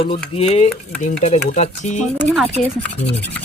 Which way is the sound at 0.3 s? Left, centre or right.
Left.